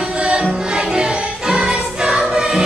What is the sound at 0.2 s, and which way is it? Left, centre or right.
Music, centre.